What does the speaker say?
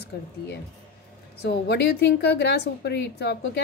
करती है। So what do you think grasshopper heat? तो आपको क्या